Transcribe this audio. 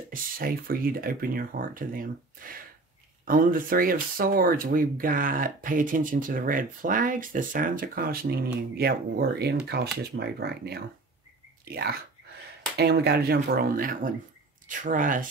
It's safe for you to open your heart to them. On the Three of Swords, we've got pay attention to the red flags. The signs are cautioning you. Yeah, we're in cautious mode right now. Yeah. And we got a jumper on that one. Trust.